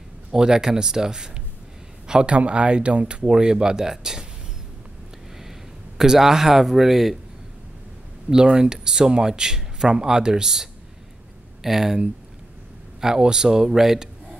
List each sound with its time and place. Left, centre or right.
0.3 s a man's voice: centre
2.3 s speech: right; by 4.3 s centre
5.4 s speech: centre
8.3 s speech: centre
13.0 s speech: centre